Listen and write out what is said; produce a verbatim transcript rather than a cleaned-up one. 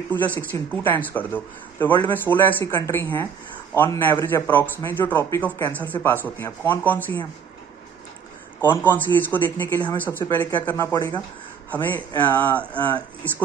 To या sixteen, two times कर दो। तो वर्ल्ड में सोलह ऐसी कंट्री हैं on average approx में जो tropic of cancer से पास होती हैं। अब कौन कौन सी हैं, कौन कौन सी है, इसको देखने के लिए हमें सबसे पहले क्या करना पड़ेगा, हमें आ, आ, इसको।